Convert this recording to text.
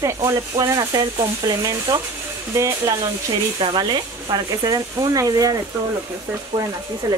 O le pueden hacer el complemento de la loncherita, ¿vale? Para que se den una idea de todo lo que ustedes pueden. Aquí se les